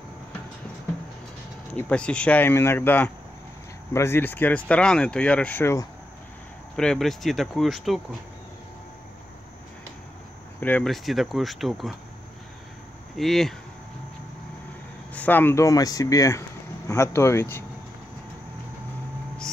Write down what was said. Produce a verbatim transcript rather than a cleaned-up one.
И посещаем иногда бразильские рестораны, то я решил приобрести такую штуку. Приобрести такую штуку. И сам дома себе готовить.